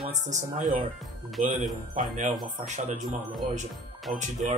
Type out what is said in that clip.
Uma distância maior, um banner, um painel, uma fachada de uma loja, outdoor.